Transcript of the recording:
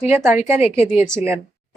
তারিকা রেখে দিয়েছিলেন।